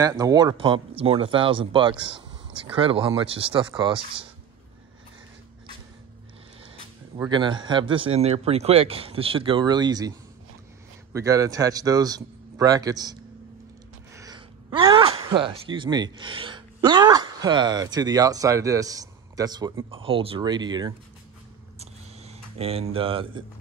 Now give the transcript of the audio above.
That and the water pump is more than $1,000. It's incredible how much this stuff costs. We're gonna have this in there pretty quick. This should go real easy. We gotta attach those brackets. Excuse me. To the outside of this. That's what holds the radiator. And